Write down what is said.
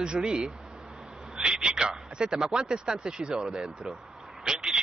Jolie? Sì, dica. Senta, ma quante stanze ci sono dentro? 25.